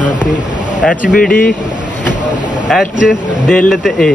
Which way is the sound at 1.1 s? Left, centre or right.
Left.